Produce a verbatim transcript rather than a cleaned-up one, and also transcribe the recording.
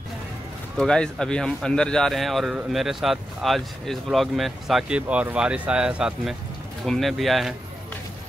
तो गाइज़ अभी हम अंदर जा रहे हैं और मेरे साथ आज इस ब्लॉग में साकिब और वारिस आया है, साथ में घूमने भी आए हैं।